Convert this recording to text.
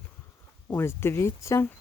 Ось дивіться.